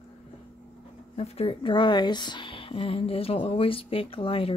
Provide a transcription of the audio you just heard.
after it dries, and it'll always make lighter.